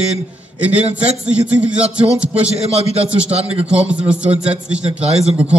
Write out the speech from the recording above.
In denen entsetzliche Zivilisationsbrüche immer wieder zustande gekommen sind und es zu entsetzlichen Entgleisungen gekommen.